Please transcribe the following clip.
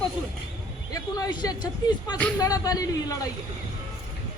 पासून, 1936 पासून लढत आलेली ही लढाई आहे.